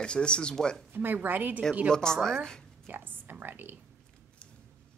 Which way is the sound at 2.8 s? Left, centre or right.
Right.